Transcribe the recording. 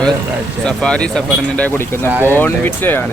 Safari സഫറിനിടെ കുടിക്കുന്ന ബോൺവിറ്റയാണ്.